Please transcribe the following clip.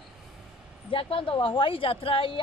Ya cuando bajó ahí ya traía.